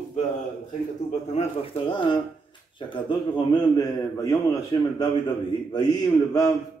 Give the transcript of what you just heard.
לכן כתוב בתנ"ך בהפטרה שהקדוש ברוך הוא אומר ויאמר השם אל דוד אבי ויהי עם לבב.